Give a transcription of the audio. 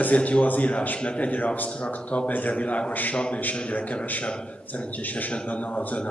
Ezért jó az írás, mert egyre absztraktabb, egyre világosabb, és egyre kevesebb szerencsés esetben az.